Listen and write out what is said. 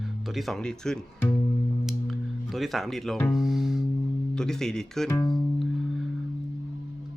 ตัวที่ 2 ดีดขึ้น ตัวที่ 3 ดีดลง ตัวที่ 4 ดีดขึ้น